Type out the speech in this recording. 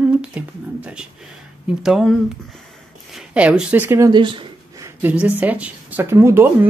Muito tempo, na verdade. Então, eu estou escrevendo desde 2017, só que mudou.